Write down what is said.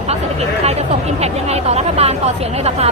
พรรคเศรษฐกิจไทยจะส่ง impact ยังไงต่อรัฐบาลต่อเสียงในสภา